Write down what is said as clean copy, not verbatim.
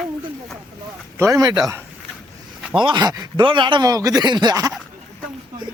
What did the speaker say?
Climate మామా, drone ఆడ మామ కుదిరిందా?